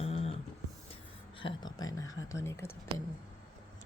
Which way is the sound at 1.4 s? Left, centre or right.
Centre.